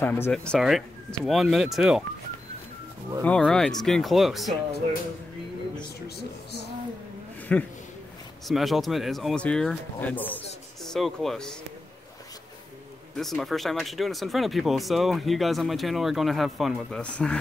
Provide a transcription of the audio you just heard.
Time is it? Sorry. It's 1 minute till. All right, it's getting close. Smash Ultimate is almost here. It's so close. This is my first time actually doing this in front of people, so you guys on my channel are going to have fun with this.